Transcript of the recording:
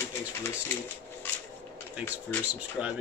Thanks for listening. Thanks for subscribing.